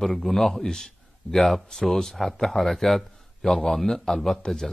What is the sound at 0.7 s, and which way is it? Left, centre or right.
Speech, centre.